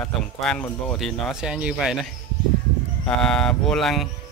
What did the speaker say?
Tổng quan một bộ thì nó sẽ như vậy đây. Vô lăng.